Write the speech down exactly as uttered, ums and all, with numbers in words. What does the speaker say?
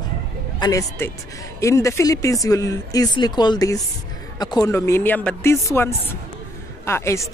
An estate. In the Philippines, you'll easily call this a condominium, but these ones are estates.